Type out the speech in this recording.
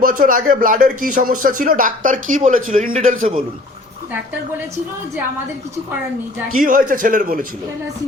বছর আগে ব্লাডের কি সমস্যা ছিল, ডাক্তার কি বলেছিল, ইন ডিটেলসে বলুন। ডাক্তার বলেছিল যে আমাদের কিছু করার নেই, কি হয়েছে ছেলের বলেছিল?